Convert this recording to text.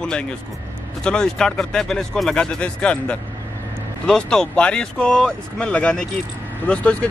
बुलाएंगे उसको। तो चलो स्टार्ट करते हैं, पहले इसको लगा देते हैं इसके अंदर। तो दोस्तों बारी इसको इसमें लगाने की। तो दोस्तों इसके